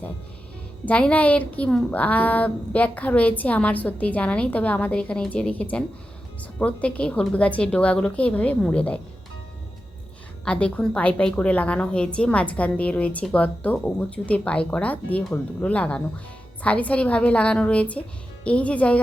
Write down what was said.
যায়। জানি না এর কি ব্যাখ্যা রয়েছে, আমার সত্যি জানা নেই। তবে আমাদের এখানে এই যে দেখেছেন, প্রত্যেকেই হলুদ গাছের ডোগাগুলোকে এইভাবে মুড়ে দেয়। আর দেখুন পাই পাই করে লাগানো হয়েছে, মাঝখান দিয়ে রয়েছে গর্ত, উঁচুতে পাই করা দিয়ে হলুদগুলো লাগানো, সারি সারিভাবে লাগানো রয়েছে। এই যে জায়গা।